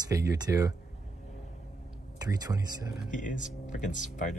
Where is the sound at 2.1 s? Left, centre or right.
Centre.